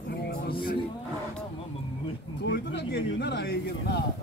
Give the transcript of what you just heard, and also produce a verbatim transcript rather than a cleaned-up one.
もうし、そういうとかけ言うならええけどな。